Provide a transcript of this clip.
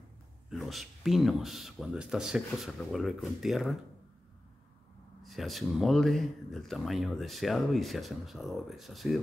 Los pinos, cuando está seco, se revuelve con tierra, se hace un molde del tamaño deseado y se hacen los adobes. Así de